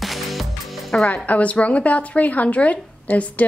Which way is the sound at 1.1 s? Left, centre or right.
Left.